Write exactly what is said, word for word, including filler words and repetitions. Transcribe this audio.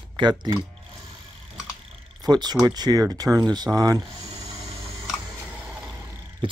Got the foot switch here to turn this on.